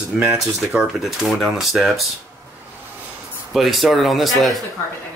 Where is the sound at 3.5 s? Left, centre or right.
Centre.